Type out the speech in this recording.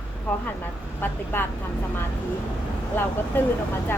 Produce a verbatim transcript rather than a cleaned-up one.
พอหันมาปฏิบัติทำสมาธิ เราก็ตื่นออกมาจาก